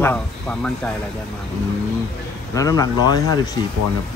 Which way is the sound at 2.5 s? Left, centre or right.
Centre.